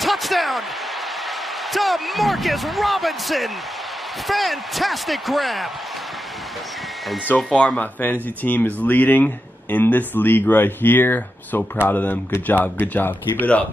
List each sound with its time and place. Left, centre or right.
0.0 s slam: centre
1.7 s speech: centre
7.5 s speech: left
7.8 s speech: left